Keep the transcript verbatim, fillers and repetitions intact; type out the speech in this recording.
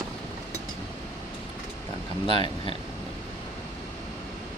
ต่างทำได้นะฮะ